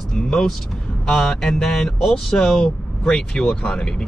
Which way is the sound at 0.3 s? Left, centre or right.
Centre.